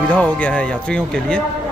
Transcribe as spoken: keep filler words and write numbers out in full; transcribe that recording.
सुविधा हो गया है यात्रियों के लिए।